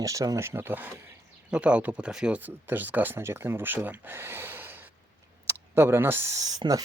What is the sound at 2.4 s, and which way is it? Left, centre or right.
Speech, right.